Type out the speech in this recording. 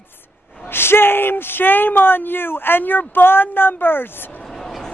Shame, shame on you and your bond numbers.